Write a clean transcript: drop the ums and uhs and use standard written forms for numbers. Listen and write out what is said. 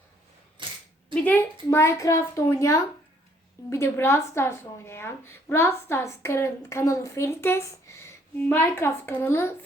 Bir de Minecraft oynayan, bir de Brawl Stars oynayan. Brawl Stars kanalı Ferites, Minecraft kanalı.